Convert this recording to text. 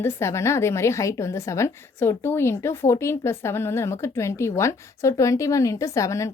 7, அதே மாதிரி ஹைட் வந்து 7. So 2 into 14 plus 7 வந்து நமக்கு 21. So 21 into 7.